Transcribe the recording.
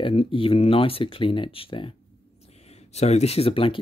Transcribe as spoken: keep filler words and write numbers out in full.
An even nicer clean edge there. So this is a blanket.